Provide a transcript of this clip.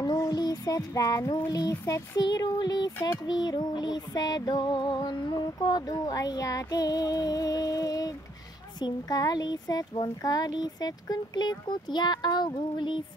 Vänulised, vänulised, sirulised, virulised on mu koduaia teed. Sinkalised, vonkalised, künklikud ja augulised.